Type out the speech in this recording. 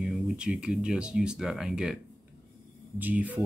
Which you could just use that and get G4.